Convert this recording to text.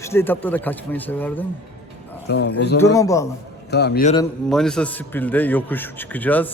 Yokuşlu etapta da kaçmayı severdim. Tamam o zaman. Duruma bağlı. Tamam, yarın Manisa Spil'de yokuş çıkacağız.